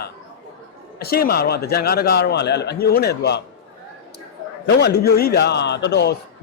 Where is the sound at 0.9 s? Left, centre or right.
Left.